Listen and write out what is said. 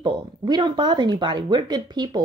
We don't bother anybody. We're good people.